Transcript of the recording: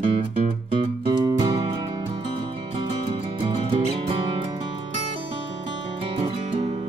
(no speech)